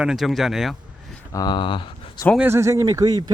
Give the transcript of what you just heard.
하는 정자네요. 아, 송해 선생님이 거의.